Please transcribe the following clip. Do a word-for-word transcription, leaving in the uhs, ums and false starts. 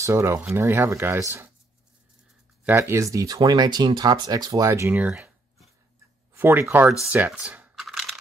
Soto. And there you have it, guys. That is the twenty nineteen Topps X Vlad Junior forty card set.